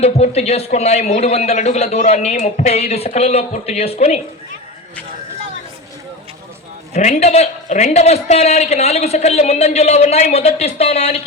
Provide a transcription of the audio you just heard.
పూర్తి చేసుకున్నాయి. 300 అడుగుల దూరాన్ని 35 సెకండ్లలో పూర్తి చేసుకొని రెండవ స్థానానికి 4 సెకండ్లు ముందంజలో ఉన్నాయి. మొదటి స్థానానికి.